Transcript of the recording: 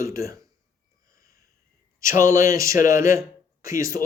Öldü. Çağlayan Şelale kıyısı.